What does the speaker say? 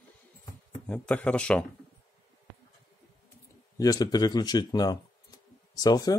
Это хорошо. Если переключить на селфи,